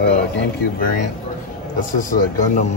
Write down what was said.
GameCube variant. This is a Gundam.